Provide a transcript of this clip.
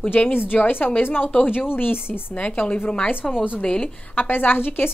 O James Joyce é o mesmo autor de Ulisses, né, que é um livro mais famoso dele, apesar de que esse